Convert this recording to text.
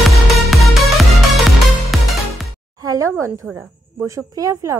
Hello বন্ধুরা, বসুপ্রিয়া vlog.